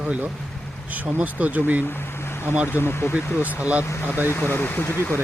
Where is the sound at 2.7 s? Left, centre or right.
Left.